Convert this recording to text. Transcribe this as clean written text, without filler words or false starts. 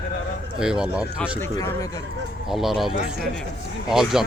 Eyvallah abi, teşekkür ederim. Allah razı olsun. Alacağım.